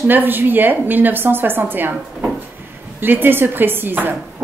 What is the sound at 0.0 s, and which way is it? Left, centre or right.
A woman's voice, right.